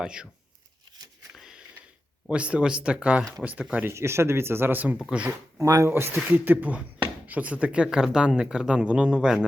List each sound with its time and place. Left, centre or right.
0.0 s speech: centre
2.3 s speech: centre
3.8 s speech: right
5.5 s speech: right
5.9 s speech: right; by 9.5 s centre